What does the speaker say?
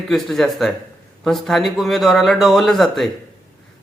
Request जास्त आहे, पण स्थानिक उमेदवाराला डवललं जातंय.